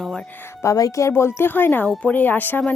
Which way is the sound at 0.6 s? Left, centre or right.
Left.